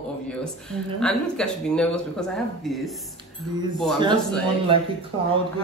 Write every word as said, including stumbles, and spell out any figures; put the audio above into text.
Obvious. Mm-hmm. I don't think I should be nervous because I have this, this but I'm just like, one like a cloud.